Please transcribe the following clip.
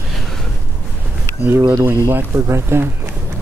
There's a red-winged blackbird right there.